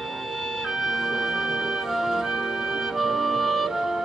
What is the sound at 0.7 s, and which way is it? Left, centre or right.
Music, centre.